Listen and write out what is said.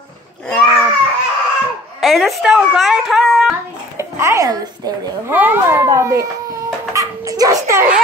Yeah. Is it still going to turn? I understand it whole lot about me. You're still here?